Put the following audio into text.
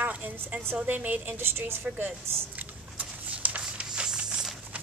Mountains, and so they made industries for goods.